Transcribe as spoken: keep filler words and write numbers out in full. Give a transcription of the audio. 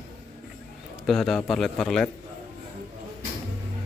Terus ada parlet-parlet.